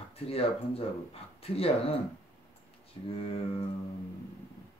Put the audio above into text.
박트리아 펀자브. 박트리아는 지금